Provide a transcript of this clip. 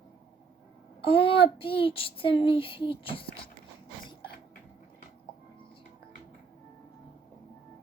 А, піч, це міфічний. Цей абрикосик.